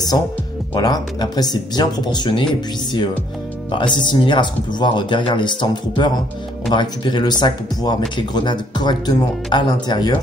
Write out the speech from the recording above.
Voilà, après c'est bien proportionné et puis c'est assez similaire à ce qu'on peut voir derrière les Stormtroopers, hein. On va récupérer le sac pour pouvoir mettre les grenades correctement à l'intérieur.